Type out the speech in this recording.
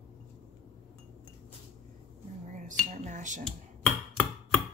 And we're going to start mashing.